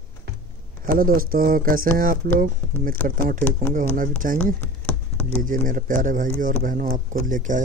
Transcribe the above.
Hello दोस्तों, कैसे हैं आप लोग? उम्मीद करता हूँ ठीक होंगे, होना भी चाहिए। लीजिए मेरे प्यारे भाइयों और बहनों, आपको लेके आया।